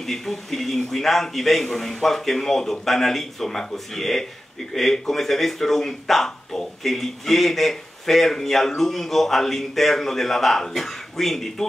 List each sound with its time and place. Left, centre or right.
0.0 s speech: centre